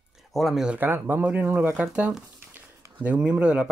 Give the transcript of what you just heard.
Hola amigos del canal, vamos a abrir una nueva carta de un miembro de la